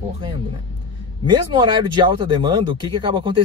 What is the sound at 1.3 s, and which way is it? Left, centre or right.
Speech, centre.